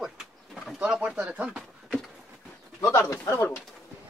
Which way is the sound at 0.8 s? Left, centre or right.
Centre.